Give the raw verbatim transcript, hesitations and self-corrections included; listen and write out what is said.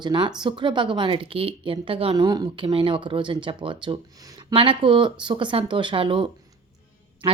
రోజున శుక్ర భగవానుడికి ఎంతగానో ముఖ్యమైన ఒక రోజు అని చెప్పవచ్చు. మనకు సుఖ సంతోషాలు.